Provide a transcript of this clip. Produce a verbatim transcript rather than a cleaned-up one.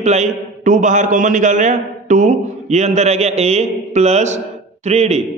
Multiply two बाहर common निकाल रहे हैं, टू ये अंदर रह गया ए plus three D.